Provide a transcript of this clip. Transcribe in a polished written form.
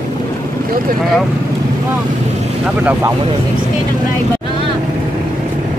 Không? Nó bên đậu phộng thôi. 16 ang live.